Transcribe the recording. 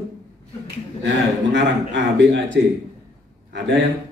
Nah, mengarang A, B, A, C. Ada yang